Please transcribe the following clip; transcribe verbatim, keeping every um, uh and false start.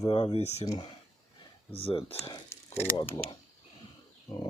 В А вісім Z ковадло.